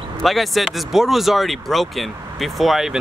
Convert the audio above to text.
Like I said, this board was already broken before I even